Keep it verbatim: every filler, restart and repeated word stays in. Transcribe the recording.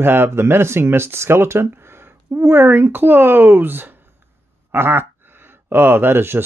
Have the Menacing Mist Skeleton wearing clothes. Aha. Oh, that is just